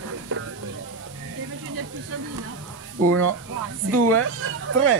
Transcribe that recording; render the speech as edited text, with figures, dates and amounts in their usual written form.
Stai facendo il pisolino? 1, 2, 3.